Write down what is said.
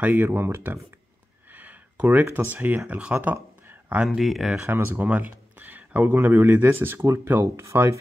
متحير ومرتبك. Correct، تصحيح الخطأ. عندي خمس جمل. أول جملة بيقول لي: This school built 5.